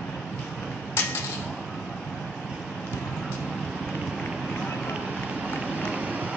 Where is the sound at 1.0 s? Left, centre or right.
Left.